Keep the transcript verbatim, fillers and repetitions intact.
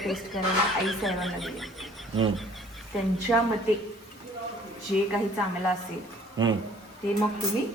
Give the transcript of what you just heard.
Taste करायला आई साहेबांना दिले. हम्म, त्यांच्या मते जे काही चांगलं असेल हम्म. ते मग तुम्ही.